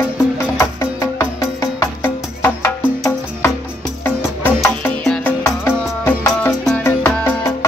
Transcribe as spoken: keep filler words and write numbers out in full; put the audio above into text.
Biar Lombok.